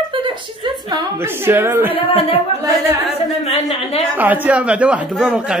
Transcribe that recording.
داكشي تسمعوا. داكشي أنا. أنا والله الا أنا مع النعناع. عرفتي بعدا واحد البلان وقع.